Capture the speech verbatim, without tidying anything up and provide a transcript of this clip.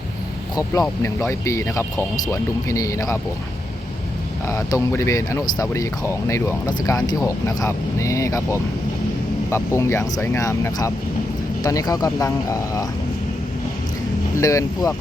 ครบรอบ หนึ่งร้อย ปีนะครับของสวนลุมพินีนะครับผม อ่าตรงบริเวณอนุสาวรีย์ของในหลวงรัชกาลที่ หก นะครับนี่ครับผม ปรับปรุงอย่างสวยงามนะครับ ตอนนี้เขากำลังเอ่อ เลินพวก